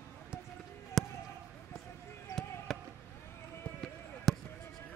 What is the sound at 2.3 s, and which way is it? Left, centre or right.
Basketball bounce, left.